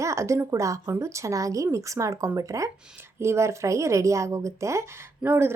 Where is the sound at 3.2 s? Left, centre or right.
Right.